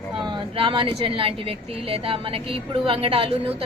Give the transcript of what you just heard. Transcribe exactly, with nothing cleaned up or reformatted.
రామానుజన్ లాంటి వ్యక్తి, లేదా మనకి ఇప్పుడు వంగడాలు నూతన.